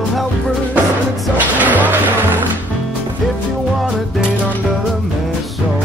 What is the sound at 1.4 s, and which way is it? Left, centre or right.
Music, right.